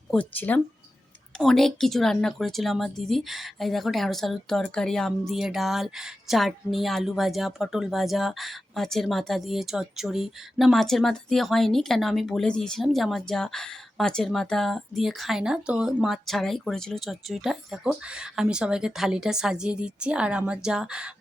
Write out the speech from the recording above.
করছিলাম। অনেক কিছু রান্না করেছিল আমার দিদি। এই দেখো ঢ্যাঁড়স আলুর তরকারি, আম দিয়ে ডাল, চাটনি, আলু ভাজা, পটল ভাজা, মাছের মাথা দিয়ে চচ্চড়ি। না, মাছের মাথা দিয়ে হয়নি, কেন আমি বলে দিয়েছিলাম যে আমার যা মাছের মাথা দিয়ে খায় না, তো মাছ ছাড়াই করেছিল চচ্চড়িটা। দেখো আমি সবাইকে থালিটা সাজিয়ে দিচ্ছি। আর আমার যা।